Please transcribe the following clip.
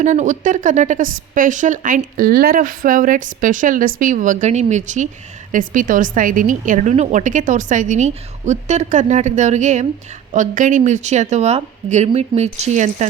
ನಾನು ಉತ್ತರ Karnataka special and ಎಲ್ಲರ favourite special recipe ಒಗ್ಗರಣೆ ಮಿರ್ಚಿ ರೆಸಿಪಿ ತೋರಿಸ್ತಾ ಇದ್ದೀನಿ. ಎರಡೂ ಒಟ್ಟಿಗೆ ತೋರಿಸ್ತಾ ಇದ್ದೀನಿ. ಉತ್ತರ ಕರ್ನಾಟಕದವ್ರಿಗೆ ಒಗ್ಗರಣೆ ಮಿರ್ಚಿ ಅಥವಾ ಗಿರ್ಮಿಟ್ ಮಿರ್ಚಿ ಅಂತ.